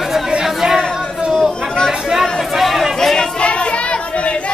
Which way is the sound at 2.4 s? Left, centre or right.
Centre.